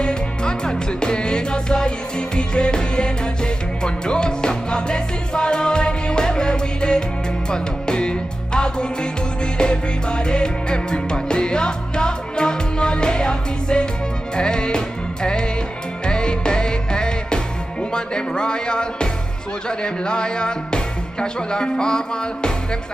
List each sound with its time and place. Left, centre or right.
0.0 s music: left
19.8 s speech: left